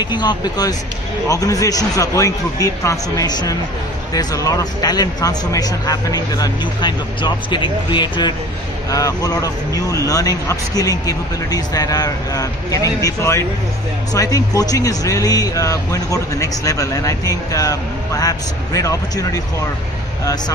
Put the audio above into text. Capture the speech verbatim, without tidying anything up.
Taking off because organizations are going through deep transformation. There's a lot of talent transformation happening. There are new kinds of jobs getting created, a whole lot of new learning, upskilling capabilities that are uh, getting deployed. So I think coaching is really uh, going to go to the next level, and I think um, perhaps a great opportunity for uh, some.